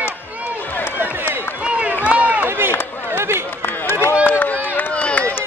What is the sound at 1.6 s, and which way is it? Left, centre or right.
Run, right.